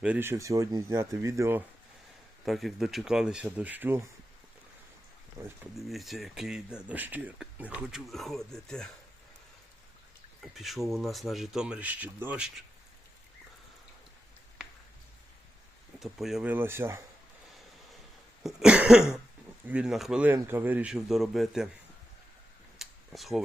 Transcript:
Вирішив сьогодні зняти відео, так як дочекалися дощу. Ось подивіться, який йде дощик. Не хочу виходити. Пішов у нас на Житомирщині дощ. То появилася вільна хвилинка, вирішив доробити сховище.